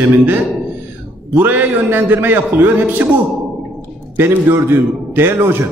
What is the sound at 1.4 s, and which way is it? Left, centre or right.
A man's voice, right.